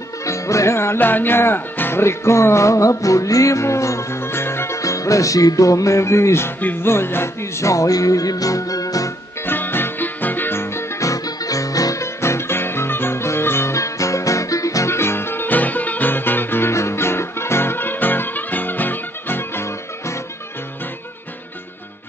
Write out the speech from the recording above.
Βρε αλανιάρικο πουλί μου, βρε συντομεύεις τη δόλια τη ζωή μου.